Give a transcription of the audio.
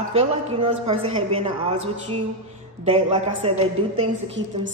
I feel like, you know, this person had been at odds with you. They, like I said, they do things to keep